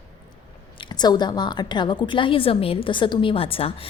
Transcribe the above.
14वा, 18वा कुठलाही जमेल तसं तुम्ही वाचा.